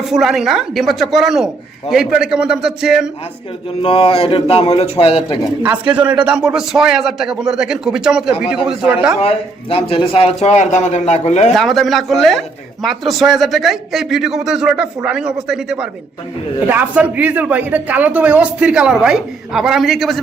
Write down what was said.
Full running না, ডিম বাচ্চা করানো। এই পেয়ারে কেমন দাম চাচ্ছেন? আজকের জন্য এটার দাম হলো 6000 টাকা। আজকের জন্য এটা দাম পড়বে 6000 টাকা। বন্ধুরা দেখেন, খুবই চমৎকার বিউটি কবুতর জোড়াটা। দাম চাইলে 6.5, আর দামাদামি না করলে দামাদামি না করলে মাত্র 6000 টাকায় এই বিউটি কবুতরের জোড়াটা ফুল রানিং অবস্থায় নিতে পারবেন। এটা আফসান গ্রিজেল ভাই, এটা কালার তো ভাই অস্থির কালার ভাই। আবার আমি দেখতে পাচ্ছি।